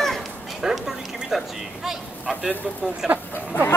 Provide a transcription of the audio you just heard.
本当に君たち、アテンドとキャラクター。